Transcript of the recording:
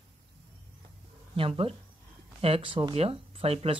यहाँ पर x हो गया 5 +